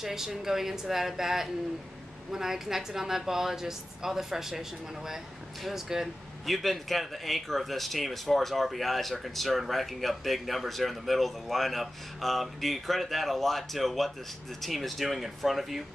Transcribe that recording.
Frustration going into that at bat, and when I connected on that ball, all the frustration went away. It was good. You've been kind of the anchor of this team as far as RBIs are concerned, racking up big numbers there in the middle of the lineup. Do you credit that a lot to what the team is doing in front of you?